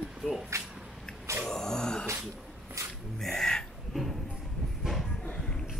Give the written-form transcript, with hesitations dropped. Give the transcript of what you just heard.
どう？うめえ。